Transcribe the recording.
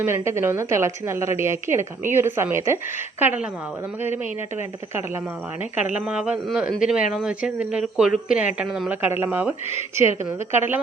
Minute ഇതിനൊന്ന് തിളച്ച് നല്ല റെഡിയാക്കി എടുക്കാം. ഈ ഒരു സമയത്ത് കടലമാവ്, നമുക്കിതിൽ മെയിനായിട്ട് വേണ്ടത് കടലമാവാണ്. കടലമാവ് എന്തിനു വേണമെന്ന് വെച്ചാൽ ഇതിന്റെ ഒരു കൊഴുപ്പിനായിട്ടാണ് നമ്മൾ കടലമാവ് ചേർക്കുന്നത്.